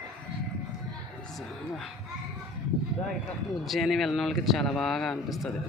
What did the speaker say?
ఉజ్జయిని వెళ్ళిన వాళ్ళకి చాలా బాగా అనిపిస్తుంది.